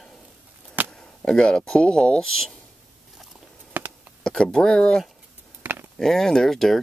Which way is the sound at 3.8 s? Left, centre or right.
Right.